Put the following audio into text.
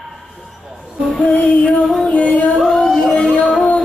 我会永远永远永。